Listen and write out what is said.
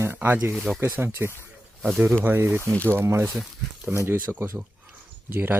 આ જે લોકેશન છે અધૂરું હોય એ રીતનું જોવા મળે છે. તમે જોઈ શકો છો જે.